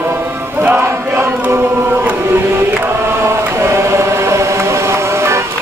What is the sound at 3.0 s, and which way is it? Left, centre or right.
Chant, right.